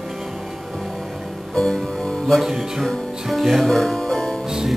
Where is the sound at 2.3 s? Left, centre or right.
Centre.